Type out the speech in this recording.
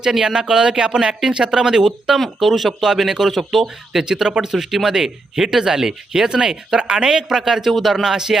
यांना कळलं की आपण ॲक्टिंग क्षेत्रामध्ये उत्तम करू शकतो, अभिनय करू शकतो. ते चित्रपटसृष्टीमध्ये हिट झाले. हेच नाही तर अनेक प्रकारचे उदाहरणं अशी.